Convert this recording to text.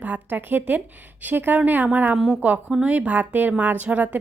ভাতটা খেতেন। সে কারণে আমার আম্মু কখনোই ভাতের মার ঝরাতে।